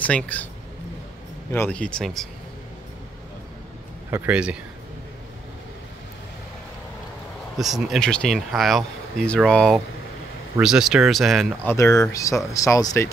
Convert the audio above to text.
Sinks. Look at all the heat sinks. How crazy. This is an interesting aisle. These are all resistors and other solid state.